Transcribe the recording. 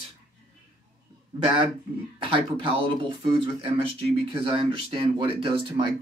Bad hyperpalatable foods with MSG because I understand what it does to my